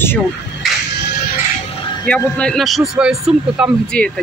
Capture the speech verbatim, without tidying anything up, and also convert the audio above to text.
Еще. Я вот ношу свою сумку там, где это.